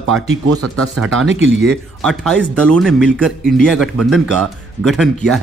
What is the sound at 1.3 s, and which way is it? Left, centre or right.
Speech, right.